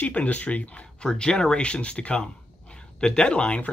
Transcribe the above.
Sheep industry for generations to come. The deadline for